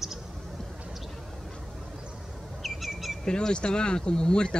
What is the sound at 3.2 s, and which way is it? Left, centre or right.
Speech, left.